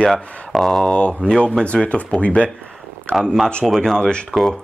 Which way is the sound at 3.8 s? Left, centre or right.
Centre.